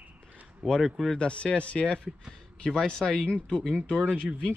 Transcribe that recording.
Water cooler da CSF, que vai sair em torno de